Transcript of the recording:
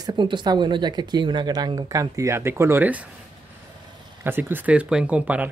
Este punto está bueno ya que aquí hay una gran cantidad de colores, así que ustedes pueden comparar.